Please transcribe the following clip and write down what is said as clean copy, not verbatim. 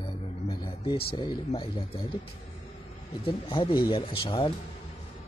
الملابس، ما إلى ذلك. إذن هذه هي الأشغال.